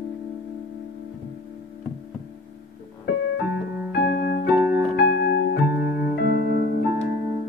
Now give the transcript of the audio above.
(no speech)